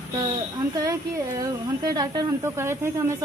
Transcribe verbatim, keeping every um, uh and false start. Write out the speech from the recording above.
तो हम कहे कि हम कहे डॉक्टर हम तो कहे थे कि हमें।